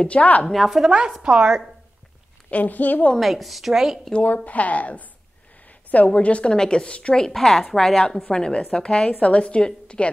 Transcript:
Good job. Now for the last part, and he will make straight your paths. So we're just going to make a straight path right out in front of us, okay? So let's do it together.